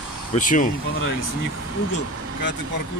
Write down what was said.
Почему? Мне не понравились. У них угол, когда ты паркуешься.